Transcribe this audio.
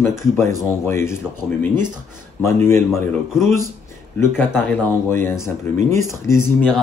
Cuba, ils ont envoyé juste leur premier ministre, Manuel Marrero Cruz. Le Qatar, il a envoyé un simple ministre. Les Émirats.